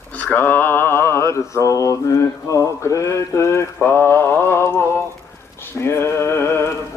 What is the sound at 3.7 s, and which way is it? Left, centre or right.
Mantra, left.